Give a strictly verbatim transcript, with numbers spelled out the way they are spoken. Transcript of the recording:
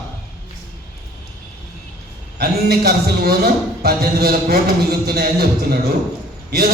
అన్ని ఖర్చులు పోను పద్దెనిమిది వేల కోట్లు మిగులుతున్నాయని చెప్తున్నాడు. ఏదో.